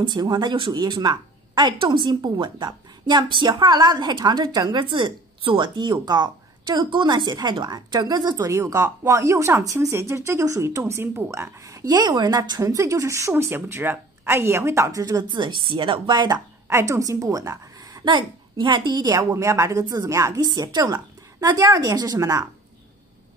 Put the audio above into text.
情况，它就属于什么？哎，重心不稳的。你看撇画拉的太长，这整个字左低右高；这个勾呢写太短，整个字左低右高，往右上倾斜，这就属于重心不稳。也有人呢，纯粹就是竖写不直，哎，也会导致这个字斜的、歪的，哎，重心不稳的。那你看第一点，我们要把这个字怎么样给写正了。那第二点是什么呢？